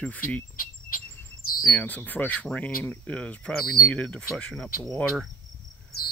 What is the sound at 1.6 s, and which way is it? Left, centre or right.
Speech, left.